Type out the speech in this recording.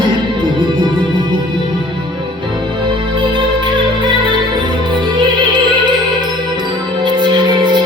기쁨. 이건 간단한 얘기. 작은.